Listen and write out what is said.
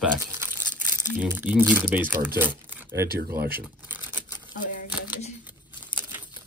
Pack. You can keep the base card too. Add to your collection. Oh, yeah, I got this.